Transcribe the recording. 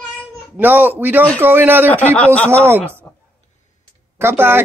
No, we don't go in other people's homes. Come back.